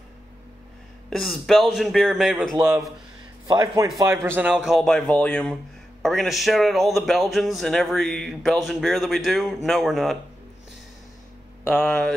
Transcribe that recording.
This is Belgian beer made with love. 5.5% alcohol by volume. Are we going to shout out all the Belgians in every Belgian beer that we do? No, we're not.